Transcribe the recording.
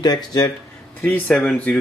DeskJet 3700.